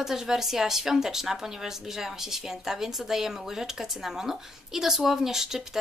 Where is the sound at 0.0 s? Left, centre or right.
Centre.